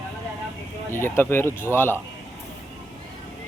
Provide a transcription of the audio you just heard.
ఈ గిత్త పేరు జ్వాల.